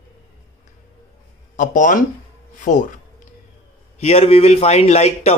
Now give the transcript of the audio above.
Upon 4. Here we will find like term.